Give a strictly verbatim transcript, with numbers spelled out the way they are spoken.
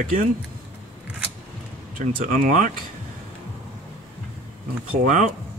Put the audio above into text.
Back in, turn to unlock. I'm gonna pull out.